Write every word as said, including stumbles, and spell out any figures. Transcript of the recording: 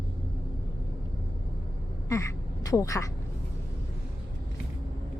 อ่ะ ถูกค่ะ